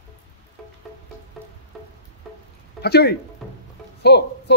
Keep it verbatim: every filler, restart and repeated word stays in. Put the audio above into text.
박정희! 서! 서!